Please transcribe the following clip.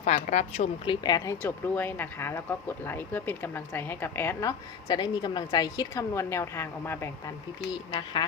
ฝากรับชมคลิปแอดให้จบด้วยนะคะ แล้วก็กดไลค์เพื่อเป็นกำลังใจให้กับแอดเนาะจะได้มีกำลังใจคิดคำนวณแนวทางออกมาแบ่งปันพี่ๆนะคะ